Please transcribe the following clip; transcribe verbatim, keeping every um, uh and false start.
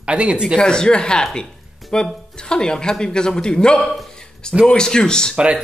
I think it's different. Because you're happy. But honey, I'm happy because I'm with you. No, it's no excuse. But I think.